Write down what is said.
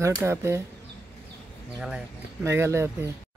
घर कहाँ पे है? Meghalaya. Meghalaya पे।